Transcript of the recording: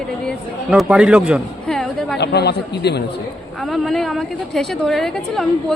কেটে দিয়েছে। না, ওর বাড়ির লোকজন? হ্যাঁ, ওদের বাড়ির আপনার মাথায় কি দিয়ে মেরেছে? আমার মানে আমাকে তো ঠেসে ধরে রেখেছিল, আমি।